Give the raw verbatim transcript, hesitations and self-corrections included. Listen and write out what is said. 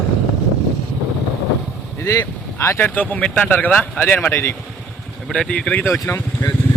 ఇది ఆచార్య తోపు మెట్టు అంటారు కదా, అదే అనమాట ఇది. ఇప్పుడైతే ఇక్కడికైతే వచ్చినాం.